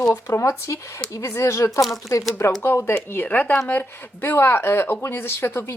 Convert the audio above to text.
Było w promocji i widzę, że Tomek tutaj wybrał Gołdę i Radamer. Była ogólnie ze Światowida.